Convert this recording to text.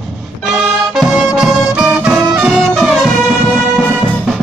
(no speech)